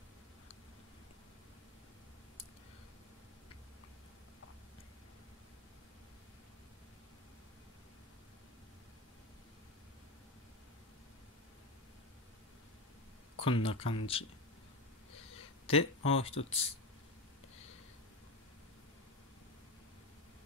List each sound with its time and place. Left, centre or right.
13.4 s speech: centre
15.7 s speech: centre